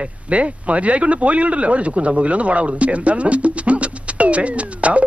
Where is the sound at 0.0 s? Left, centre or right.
Right.